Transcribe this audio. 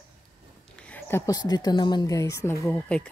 Tapos dito naman guys, naghuhukay.